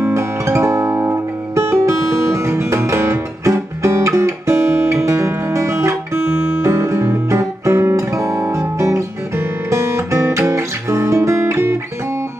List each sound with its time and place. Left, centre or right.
0.0 s guitar: right